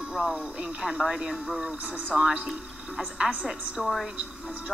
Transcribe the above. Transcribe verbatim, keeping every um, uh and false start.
Role in Cambodian rural society as asset storage, as.